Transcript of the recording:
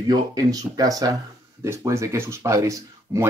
Vivió en su casa después de que sus padres mueren.